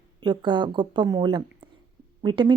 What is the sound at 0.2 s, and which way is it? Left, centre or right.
Speech, centre.